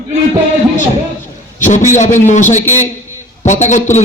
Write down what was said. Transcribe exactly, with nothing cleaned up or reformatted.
শফির আহমেদ মহাশয়কে পতাকা উত্তোলন।